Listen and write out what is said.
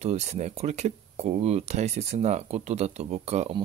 ですね、これ結構大切なことだと僕は思